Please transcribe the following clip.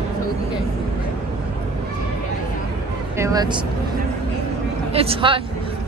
Okay, it's hot.